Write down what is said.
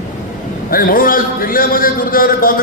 आणि म्हणून आज जिल्ह्यामध्ये दुर्दैवाने काँग्रेस.